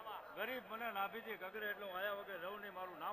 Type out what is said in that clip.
ગરીબ મને નાભીથી કગરે એટલે હું આયા વગર રહું નહીં, મારું નામ.